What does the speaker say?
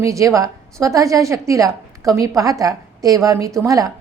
तुम्ही जेव्हा स्वतःच्या शक्तीला कमी पाहता तेव्हा मी तुम्हाला.